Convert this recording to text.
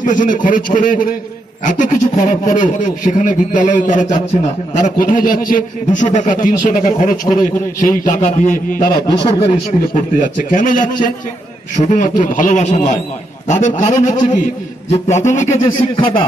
পেছনে খরচ করে এত কিছু করার পরেও সেখানে বিদ্যালয়ে তারা যাচ্ছে না। তারা কোথায় যাচ্ছে? 200 টাকা 300 টাকা খরচ করে সেই টাকা দিয়ে তারা বেসরকারি স্কুলে পড়তে যাচ্ছে। কেন যাচ্ছে? শুধুমাত্র ভালোবাসা নয়, তাদের কারণ হচ্ছে কি, যে প্রাথমিকে যে শিক্ষাটা।